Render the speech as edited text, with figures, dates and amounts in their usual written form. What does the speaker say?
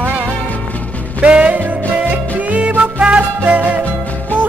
Pero te equivocaste.